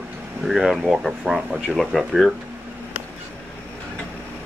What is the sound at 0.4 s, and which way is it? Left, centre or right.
Speech, centre.